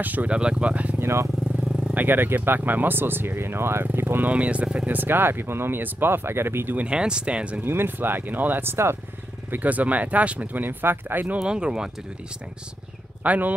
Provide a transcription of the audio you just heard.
To it. I'm like, but you know, I gotta get back my muscles here, you know. People know me as the fitness guy. People know me as buff. I gotta be doing handstands and human flag and all that stuff because of my attachment, when in fact I no longer want to do these things. I no